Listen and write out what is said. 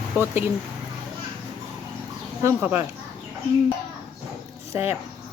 โปรตีน เพิ่มเข้าไป แซ่บ.